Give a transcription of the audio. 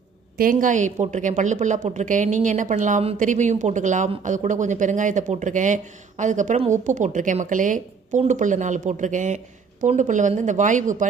தேங்காயை போட்டிருக்கேன், பல்லு பல்லாக போட்டிருக்கேன். நீங்கள் என்ன பண்ணலாம், திரும்பியும் போட்டுக்கலாம். அது கூட கொஞ்சம் பெருங்காயத்தை போட்டிருக்கேன். அதுக்கப்புறம் உப்பு போட்டிருக்கேன் மக்களே. பூண்டு பல்லு 4 போட்டிருக்கேன். பூண்டு பல்லு வந்து இந்த வாய்வு.